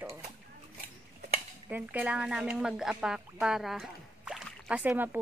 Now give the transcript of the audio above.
Ito. Then, kailangan namin mag-apak para kasi.